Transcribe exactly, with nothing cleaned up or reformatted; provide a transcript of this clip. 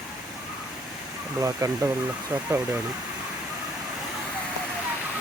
നമ്മൾ ആ കണ്ട വെള്ളച്ചാട്ടം അവിടെയാണ്.